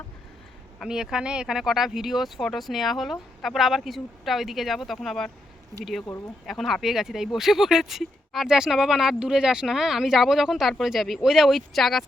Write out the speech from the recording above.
আমি এখানে এখানে কটা ভিডিওস ফটোস নেওয়া হলো, তারপর আবার কিছুটা ওইদিকে যাব, তখন আবার ভিডিও করব। এখন হাঁপিয়ে গেছি তাই বসে পড়েছি। আর যাস না বাবা, না আর দূরে যাস না, হ্যাঁ আমি যাবো যখন তারপরে যাবি। ওই দেখ ওই চা গাছ।